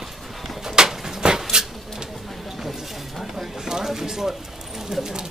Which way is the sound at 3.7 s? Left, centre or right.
Centre.